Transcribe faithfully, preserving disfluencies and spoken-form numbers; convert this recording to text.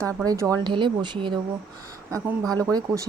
তারপরে জল ঢেলে বসিয়ে দেবো। এখন ভালো করে কষিয়ে।